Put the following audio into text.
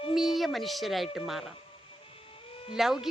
ആത്മീയ മനുഷ്യരായിട്ട് മാറാം. ലൗകിക.